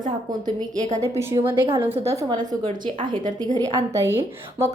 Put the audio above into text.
झाकून तुम्ही एखाद्या पिशवीमध्ये घालून सुद्धा तुम्हाला सुगड जी आहे तर ती घरी आणता येईल. मग.